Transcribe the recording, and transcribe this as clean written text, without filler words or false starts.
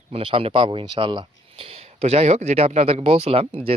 মানে সামনে পাবো ইনশাআল্লাহ। তো যাই হোক, যেটা আপনাদেরকে বলছিলাম যে